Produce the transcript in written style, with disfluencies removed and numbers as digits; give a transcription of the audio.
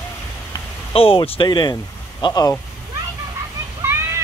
Oh, it stayed in. Uh-oh.